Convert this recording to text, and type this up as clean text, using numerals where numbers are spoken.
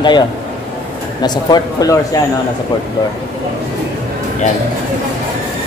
Kayo. Nasa fourth floor siya, no? Nasa fourth floor. Yan.